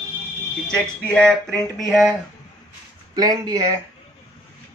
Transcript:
Checks भी है, print भी है, प्लेन भी है।